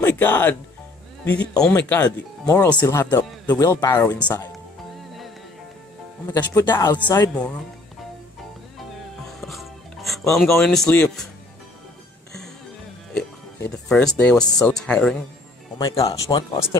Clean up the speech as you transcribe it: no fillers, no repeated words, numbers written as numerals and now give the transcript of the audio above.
My god. Oh my god. Morel still have the wheelbarrow inside. Oh my gosh, put that outside, Morel. Well, I'm going to sleep. Okay, the first day was so tiring. Oh my gosh, one customer.